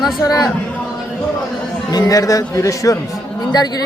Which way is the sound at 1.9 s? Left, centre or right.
Left.